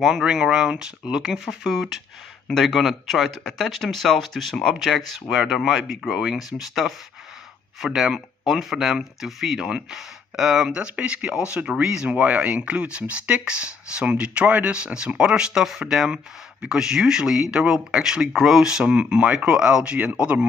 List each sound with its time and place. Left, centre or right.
0.0 s speech: centre